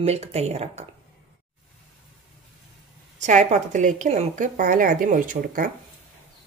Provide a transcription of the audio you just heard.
Milk തയ്യാറാക്കാം. ചായപാത്രത്തിലേക്ക് നമുക്ക് പാലാദ്യം ഒഴിച്ചു കൊടുക്കാം.